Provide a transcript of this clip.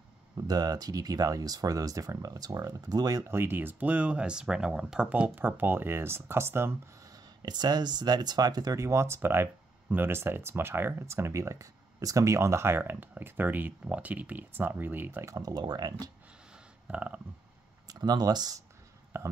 the TDP values for those different modes, where the blue LED is blue, as right now we're on purple. Purple is custom. It says that it's 5 to 30 watts, but I've noticed that it's much higher. It's going to be on the higher end, like 30 watt TDP. It's not really like on the lower end. But nonetheless,